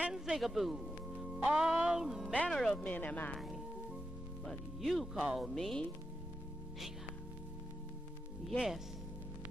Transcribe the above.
And Zigaboo. All manner of men am I. But you call me nigger. Yes.